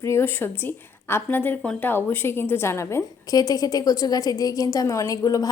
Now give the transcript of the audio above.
প্রিয় সবজি। আপনাদের কোনটা অবশ্যই কিন্তু জানাবেন। খেতে খেতে কচুগাঠি দিয়ে কিন্তু আমি অনেকগুলো।